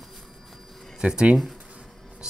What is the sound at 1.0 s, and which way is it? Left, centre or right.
Speech, centre.